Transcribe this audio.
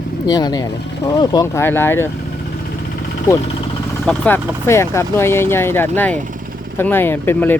เนี่ยกันแน่เลยโอ้ยของขายหลายเด้อ พุ่น บักฟักบักแฟงครับหน่วยใหญ่ๆด้านในข้างในเป็นเมล็ด